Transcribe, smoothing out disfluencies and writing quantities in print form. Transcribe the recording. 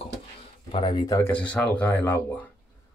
Para evitar que se salga el agua.